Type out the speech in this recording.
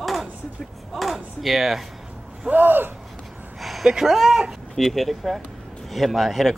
Yeah. The crack! You hit a crack? Hit a.